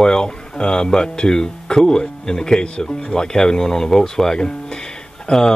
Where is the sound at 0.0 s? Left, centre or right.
Left.